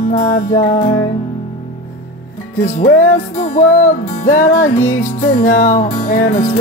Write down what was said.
I've died. 'Cause where's the world that I used to know? And it's